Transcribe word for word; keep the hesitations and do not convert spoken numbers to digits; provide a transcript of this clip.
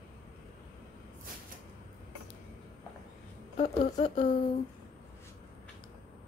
Oh, oh, oh, oh.